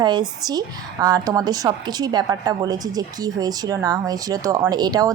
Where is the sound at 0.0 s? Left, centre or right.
Centre.